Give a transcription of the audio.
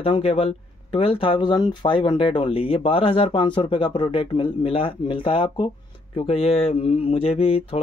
देता हूँ केवल 12,500 ओनली। ये 12,500 रुपये का प्रोडक्ट मिलता है आपको, क्योंकि ये मुझे भी थोड़ा।